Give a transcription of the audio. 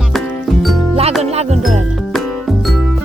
लागन लागन डोळ्याला.